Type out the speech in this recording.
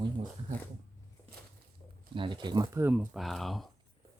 หมดนะครับผม น่าจะแขกมาเพิ่มหรือเปล่า